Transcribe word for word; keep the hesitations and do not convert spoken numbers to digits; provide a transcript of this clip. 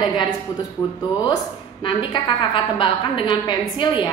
Ada garis putus-putus, nanti kakak-kakak tebalkan dengan pensil ya.